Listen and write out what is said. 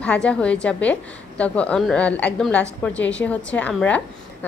ভাজা হয়ে যাবে তখন একদম লাস্ট পর্যায়ে এসে হচ্ছে আমরা